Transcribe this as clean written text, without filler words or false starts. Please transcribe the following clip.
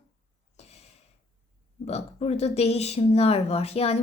Bak burada değişimler var. Yani.